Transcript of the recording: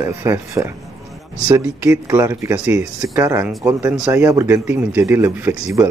Sedikit klarifikasi, sekarang konten saya berganti menjadi lebih fleksibel.